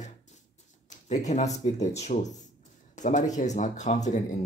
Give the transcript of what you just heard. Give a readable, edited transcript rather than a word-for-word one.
They cannot speak the truth. Somebody here is not confident in